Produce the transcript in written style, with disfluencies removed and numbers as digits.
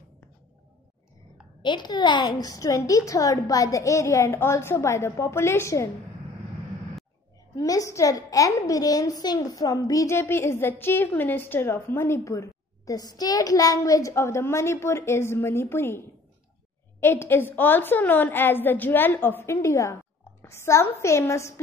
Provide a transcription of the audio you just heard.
It ranks 23rd by the area and also by the population. Mr. N. Biren Singh from BJP is the Chief Minister of Manipur. The state language of the Manipur is Manipuri. It is also known as the Jewel of India. Some famous